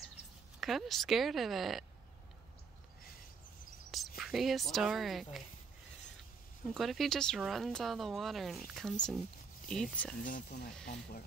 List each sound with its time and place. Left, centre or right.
0.6 s speech: centre
4.2 s speech: centre
6.7 s speech: centre
10.2 s speech: left